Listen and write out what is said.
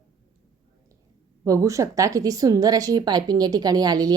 बघू शकता किती सुंदर अशी ही पायपिंग या ठिकाणी आलेली.